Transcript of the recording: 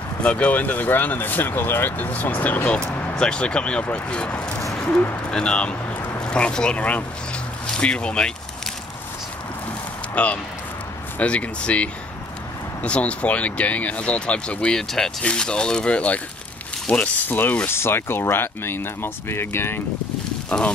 And they'll go into the ground and their tentacles are, this one's tentacle is actually coming up right here. And kind of floating around. It's beautiful, mate. As you can see, this one's probably in a gang. It has all types of weird tattoos all over it. Like, what a slow recycle rat mean. That must be a gang.